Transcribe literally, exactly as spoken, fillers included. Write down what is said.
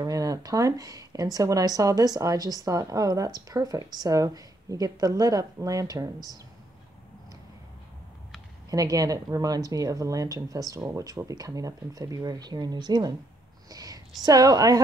I ran out of time. And so when I saw this, I just thought, oh, that's perfect. So you get the lit up lanterns. And again, it reminds me of the Lantern Festival, which will be coming up in February here in New Zealand. So I